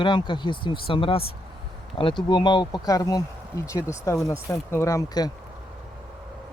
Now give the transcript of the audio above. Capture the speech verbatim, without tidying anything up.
Ramkach jest im w sam raz, ale tu było mało pokarmu i dzisiaj dostały następną ramkę.